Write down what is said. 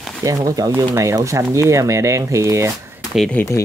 Chứ em không có chọi dương này đậu xanh với mè đen thì.